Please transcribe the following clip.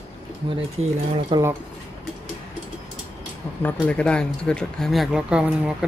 เมื่อได้ที่แล้วเราก็ล็อก น็อตไปเลยก็ได้ถ้าเกิดใครไม่อยากล็อกก็ไม่ต้องล็อกก็